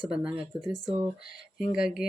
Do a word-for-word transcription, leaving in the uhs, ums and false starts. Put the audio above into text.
ಬಂದಂಗೆ ಆಗ್ತೈತೆ ರೀ. ಸೊ ಹೀಗಾಗಿ.